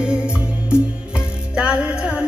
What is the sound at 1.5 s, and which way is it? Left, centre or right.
Music, centre.